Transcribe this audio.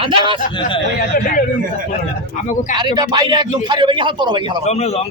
আর এটা বাইরে একদম খালি ভেঙে হাল, তোর ভেঙে হাল।